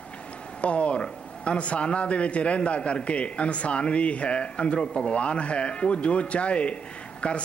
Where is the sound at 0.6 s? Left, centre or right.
Left.